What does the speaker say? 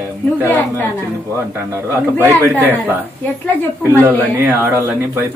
ముత్యాలమ్మ వచ్చింది పో అంటున్నారు. అట్లా భయపెడితే ఎట్లా? ఎట్లా చెప్పు? పిల్లలని ఆడవాళ్ళని.